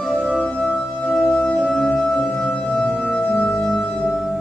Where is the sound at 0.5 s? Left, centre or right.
Centre.